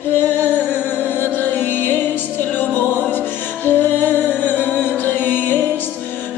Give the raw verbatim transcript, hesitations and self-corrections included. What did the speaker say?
Это и есть любовь, это и есть.